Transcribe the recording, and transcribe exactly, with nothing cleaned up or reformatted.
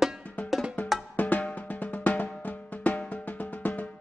(no speech)